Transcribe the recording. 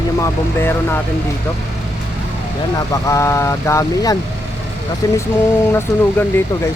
Yung mga bombero natin dito. Yan, napakadami yan. Kasi mismong nasunugan dito, guys.